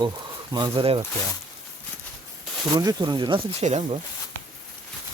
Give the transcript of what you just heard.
Oh, manzaraya bak ya. Turuncu turuncu nasıl bir şey lan bu?